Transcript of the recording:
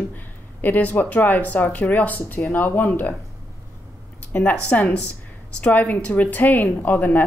It is what drives our curiosity and our wonder. In that sense, striving to retain otherness.